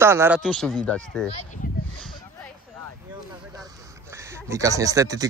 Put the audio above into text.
Ta, na ratuszu widać, ty. Wikas niestety.